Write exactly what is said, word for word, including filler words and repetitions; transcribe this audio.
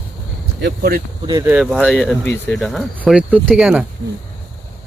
এ ফরিদপুরের এ, ভাই বীজ এটা, হ্যাঁ। ফরিদপুর থেকে আনা। হুম।